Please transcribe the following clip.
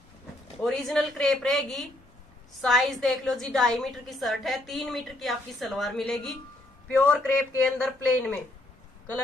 Original crepe रहेगी। Size देख लो जी, 2.5 metre की शर्ट है, 3 मीटर की आपकी सलवार मिलेगी, प्योर क्रेप के अंदर प्लेन में। कलर।